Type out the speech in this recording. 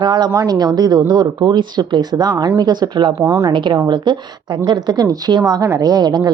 தாராளமாக நீங்கள் வந்து இது வந்து ஒரு டூரிஸ்ட் பிளேஸு தான். ஆன்மீக சுற்றுலா போகணும்னு நினைக்கிறவங்களுக்கு தங்குறதுக்கு நிச்சயமாக நிறைய இடங்கள்.